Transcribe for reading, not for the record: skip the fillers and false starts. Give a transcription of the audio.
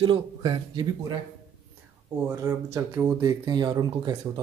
चलो खैर ये भी पूरा है और चल के वो देखते हैं यार उनको कैसे उतार।